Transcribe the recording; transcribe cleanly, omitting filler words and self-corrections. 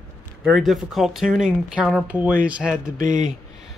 Very difficult tuning. Counterpoise had to be